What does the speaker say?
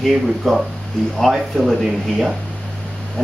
Here we've got the eye fillet in here.